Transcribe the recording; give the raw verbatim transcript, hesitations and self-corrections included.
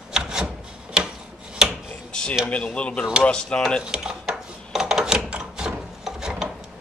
You can see I'm getting a little bit of rust on it.